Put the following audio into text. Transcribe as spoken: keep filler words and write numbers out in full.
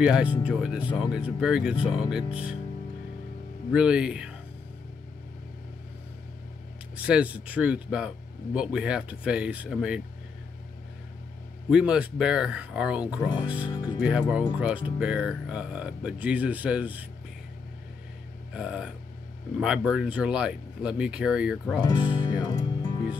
You guys enjoy this song. It's a very good song. It's really says the truth about what we have to face. I mean, we must bear our own cross because we have our own cross to bear. Uh, but Jesus says, uh, my burdens are light. Let me carry your cross. You know, he's